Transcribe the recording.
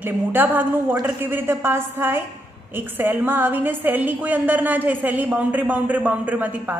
એટલે મોટા ભાગનું વોટર કેવી રીતે પાસ થાય? એક સેલમાં આવીને સેલની કોઈ અંદર ના જાય, સેલની બાઉન્ડ્રીમાંથી પાસ.